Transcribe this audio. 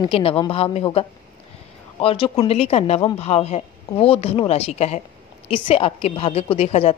इनके नवम भाव में होगा और जो कुंडली का नवम भाव है वो धनु राशि का है। इससे आपके भाग्य को देखा जाता।